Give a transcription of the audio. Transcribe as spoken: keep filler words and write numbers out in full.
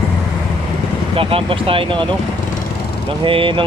Kakampas tayo ng ano, ng, ng